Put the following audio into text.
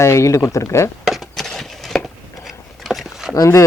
Yield கொடுத்துருக்கு. வந்து.